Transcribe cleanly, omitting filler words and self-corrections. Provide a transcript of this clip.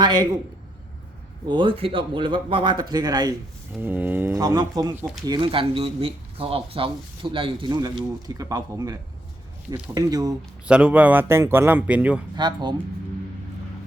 เอง โอ้ยคิดออกหมดเลยว่าแต่เพลงอะไร ของน้องผมก็เขียนเหมือนกันอยู่มีเขาออกสองชุดแล้วอยู่ที่นู่นแล้วอยู่ที่กระเป๋าผมนี่แหละเดี๋ยวผมอยู่ สรุปว่าแต่งกลอนลำเป็นอยู่ ครับผม